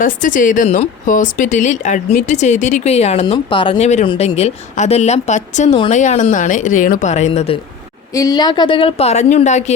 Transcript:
Arrest ചെയ്തെന്നും ഹോസ്പിറ്റലിൽ admit ചെയ്തിരിക്കുകയാണെന്നും പറഞ്ഞവരുണ്ടെങ്കിൽ അതെല്ലാം പച്ച നുണയാണെന്നാണ് രേണു പറയുന്നത്. ഇല്ലാ കഥകൾ പറഞ്ഞുണ്ടാക്കിയ.